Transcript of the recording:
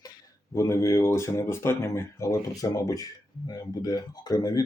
Вони виявилися недостатніми, але про це, мабуть, буде окреме відео.